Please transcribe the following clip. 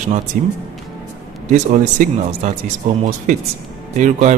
National team. This only signals that he's almost fit. The Uruguay